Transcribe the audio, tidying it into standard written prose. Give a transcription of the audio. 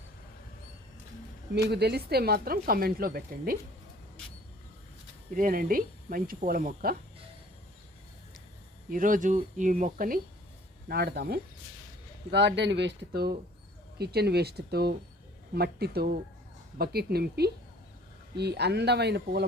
మీకు తెలిస్తే మాత్రం కమెంట్లో పెట్టండి. ఇదేనండి మంచి పూల మొక్క. ఈరోజు ఈ మొక్కని నాటుదాము. గార్డెన్ వేస్ట్తో, కిచెన్ వేస్ట్తో, మట్టితో బకెట్ నింపి ఈ అందమైన పూల.